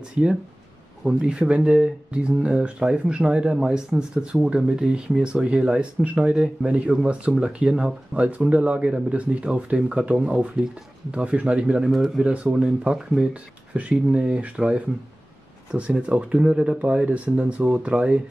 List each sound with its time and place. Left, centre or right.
0.2 s speech: centre